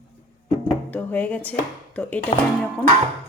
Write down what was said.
তো হয়ে গেছে। তো এটাকে আমি এখন